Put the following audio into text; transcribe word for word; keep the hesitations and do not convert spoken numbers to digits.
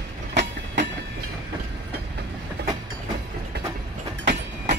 (no speech)